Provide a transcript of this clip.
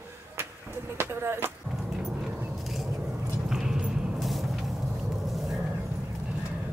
Den ligger.